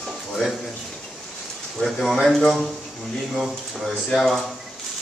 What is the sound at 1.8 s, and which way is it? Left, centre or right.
A man's voice, centre.